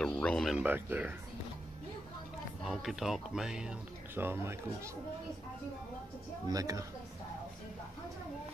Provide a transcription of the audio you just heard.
Ronin back there. Honky Tonk Man, Shawn Michaels, NECA.